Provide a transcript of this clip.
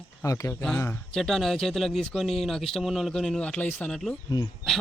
Okay okay చట్టాన్ని చేతులకు తీసుకొని నాకు ఇష్టం ఉన్న వాళ్ళకు నేను అట్లా ఇస్తానట్లు.